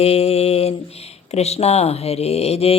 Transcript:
Krishna Hare Jaya.